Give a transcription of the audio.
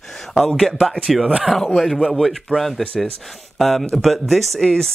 I will get back to you about which brand this is. But this is